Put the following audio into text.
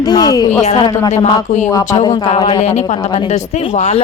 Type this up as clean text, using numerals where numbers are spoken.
మాకు ఈ అర్హత ఉంది, మాకు ఈ ఉద్యోగం కావాలి అని కొంతమంది వస్తే వాళ్ళ.